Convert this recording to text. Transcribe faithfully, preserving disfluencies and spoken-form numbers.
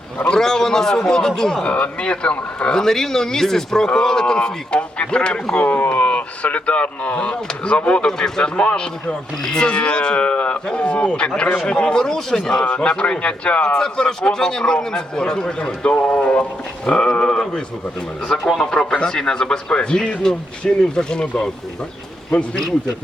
Право на свободу думки. Е, Мітинг Ви на рівному місці спровокували конфлікт. У підтримку солідарного заводу «Південмаш» і Це злочин? е, у підтримку Порушення? е, неприйняття А це перешкоджання закону про мирним зборам. до е, Можете вислухати мене? закону про пенсійне забезпечення. Згідно з чинним законодавством, так? Конституція.